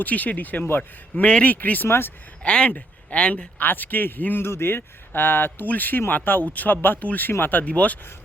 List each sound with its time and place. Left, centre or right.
0.0 s a man's voice: left
0.8 s a man's voice: left
1.9 s speech: left
2.4 s speech: left
3.6 s a man's voice: left
7.0 s a man's voice: left
7.3 s speech: left
7.6 s speech: left